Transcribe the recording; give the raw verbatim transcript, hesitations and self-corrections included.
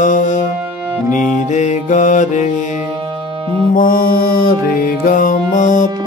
नी रे गा रे मा रे गा मा।